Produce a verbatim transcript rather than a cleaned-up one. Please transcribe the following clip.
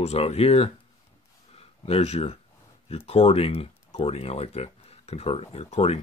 Goes out here. There's your, your cording, cording, I like that. Your cording.